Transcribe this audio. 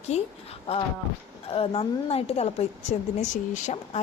നന്നായിട്ട് തിളപ്പിച്ചതിന് ശേഷം ആ